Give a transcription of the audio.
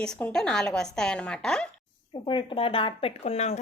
తీసుకుంటే 4 వస్తాయన్నమాట. ఇప్పుడు ఇక్కడ డాట్ పెట్టుకున్నాం.